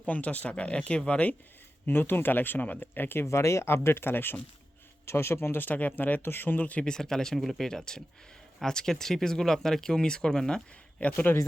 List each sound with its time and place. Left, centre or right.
0.0 s speech: left
1.9 s speech: left
3.2 s speech: left
3.8 s speech: left
5.0 s speech: left
5.5 s speech: left
6.2 s speech: left
6.8 s speech: centre
11.0 s speech: left